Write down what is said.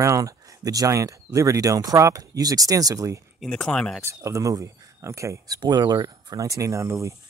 Around the giant Liberty Dome prop used extensively in the climax of the movie. Okay, spoiler alert for 1989 movie.